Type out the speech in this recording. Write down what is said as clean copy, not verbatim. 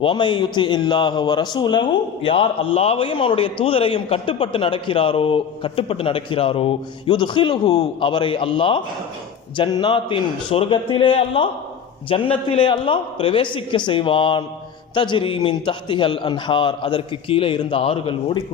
வமை யுதி இல்லாஹ வ ரசூலஹு, யார் அல்லாஹ்வையும் அவருடைய தூதரையும் கட்டுப்பட்டு நடக்கிறாரோ, யுத்ஹிலுஹு, அவரை அல்லாஹ் ஜன்னாத்தின் சொர்க்கத்திலே அல்லாஹ் ஜன்னத்திலே அல்லாஹ் பிரவேசிக்க செய்வான். தஜ்ரி மின் தஹ்திஹல் அன்ஹார், அதற்கு கீழே இருந்த ஆறுகள்.